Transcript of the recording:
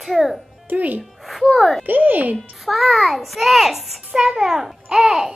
2, 3, 4, Good. 5, 6, 7, 8.